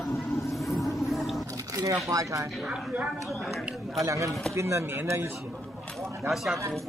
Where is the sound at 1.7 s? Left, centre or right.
Right.